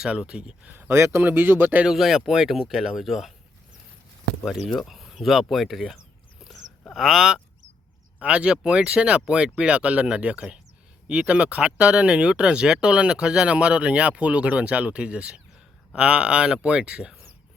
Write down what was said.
ચાલુ થઈ ગઈ. હવે એક તમને બીજું બતાવી દઉં. જો અહીંયા પોઈન્ટ મૂકેલા હોય, જો આ જો આ પોઈન્ટ રહ્યા. આ જે પોઈન્ટ છે ને, આ પોઈન્ટ પીળા કલરના દેખાય, એ તમે ખાતર અને ન્યુટ્રન ઝેટોલ અને ખજાના મારો એટલે ત્યાં ફૂલ ઉઘડવાનું ચાલુ થઈ જશે. આના પોઈન્ટ છે.